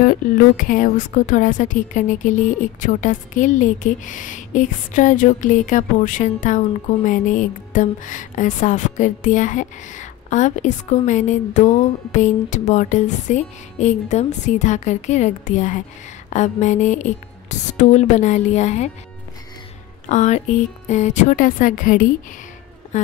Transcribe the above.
Look है उसको थोड़ा सा ठीक करने के लिए एक छोटा स्केल लेके एक्स्ट्रा जो क्ले का पोर्शन था उनको मैंने एकदम साफ़ कर दिया है। अब इसको मैंने दो पेंट बॉटल से एकदम सीधा करके रख दिया है। अब मैंने एक स्टूल बना लिया है और एक छोटा सा घड़ी।